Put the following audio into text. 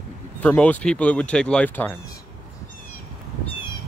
For most people, it would take lifetimes.